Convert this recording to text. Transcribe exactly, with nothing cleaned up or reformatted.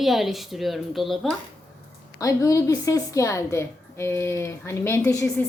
Yerleştiriyorum dolaba. Ay böyle bir ses geldi. Ee, hani menteşe sesi.